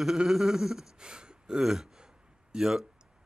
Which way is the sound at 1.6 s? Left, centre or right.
Centre.